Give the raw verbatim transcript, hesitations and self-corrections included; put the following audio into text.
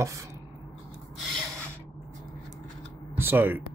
So.